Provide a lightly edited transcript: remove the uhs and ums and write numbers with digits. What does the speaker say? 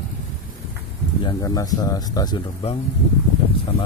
Yang karena stasiun Rembang, yang sana.